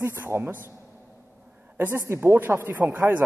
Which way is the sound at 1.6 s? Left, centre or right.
Right.